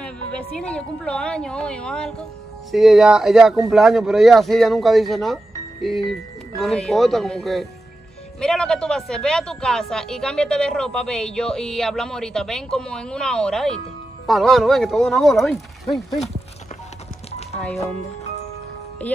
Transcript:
Vecina, yo cumplo años hoy o algo. Sí, ella cumple años, pero ella sí, ella nunca dice nada. Y no le importa, como que... Mira lo que tú vas a hacer, ve a tu casa y cámbiate de ropa, ve, y hablamos ahorita. Ven como en una hora, ¿viste? Mano, ven, que te voy a dar una bola, ven, ven, ven. Ay, hombre.